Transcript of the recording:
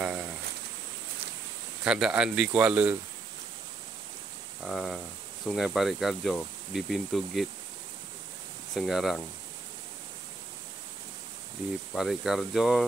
Keadaan di Kuala Sungai Parit Karjo di pintu gate Senggarang. Di Parit Karjo.